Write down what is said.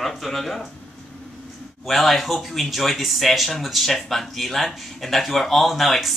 Sarap talaga. Well, I hope you enjoyed this session with Chef Bantilan and that you are all now excited.